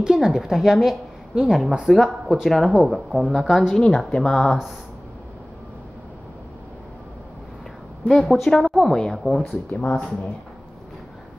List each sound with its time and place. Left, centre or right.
0.0 s a woman's voice: centre
2.5 s speech: centre
8.1 s speech: centre
9.7 s speech: left
9.9 s speech: centre